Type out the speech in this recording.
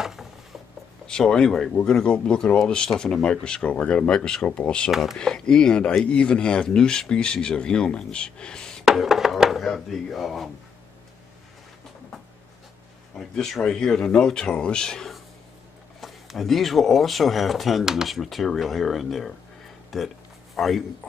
So anyway, we're going to go look at all this stuff in the microscope. I got a microscope all set up, and I even have new species of humans that have the, like this right here, the no-toes. And these will also have tendinous material here and there that I